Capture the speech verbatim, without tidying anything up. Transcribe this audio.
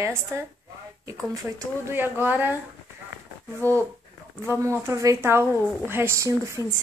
Festa e como foi tudo. E agora vou, vamos aproveitar o, o restinho do fim de